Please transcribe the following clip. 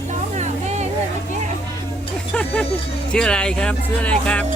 ร้องหาแม่ด้วยเมื่อกี้ ชื่ออะไรครับชื่ออะไรครับ